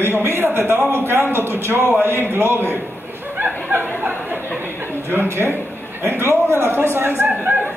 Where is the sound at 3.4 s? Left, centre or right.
Right.